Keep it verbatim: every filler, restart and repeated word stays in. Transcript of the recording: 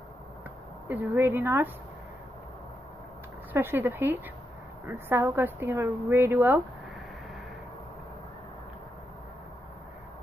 It's really nice, especially the peach and sour goes together really well.